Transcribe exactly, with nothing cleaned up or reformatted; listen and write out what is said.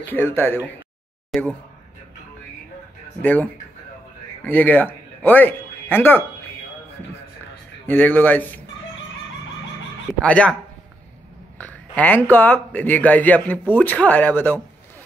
खेलता है, देखो देखो देखो ये गया। ओए हैंकॉक, ये देख लो गाइस, आजा हैंकॉक। ये गाइस ये अपनी पूंछ खा रहा है, बताओ।